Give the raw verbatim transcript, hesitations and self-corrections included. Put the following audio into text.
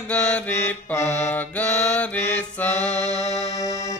ग रे पा ग रे सा।